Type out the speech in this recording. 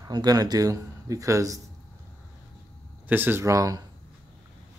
I'm gonna do, because this is wrong.